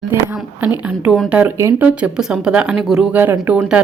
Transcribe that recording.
సందేహం అని అంటూ ఉంటారు. ఏంటో చెప్పు సంపద అని గురువుగారు అంటూ ఉంటారు.